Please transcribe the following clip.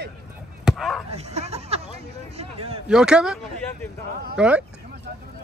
You okay, man? You all right?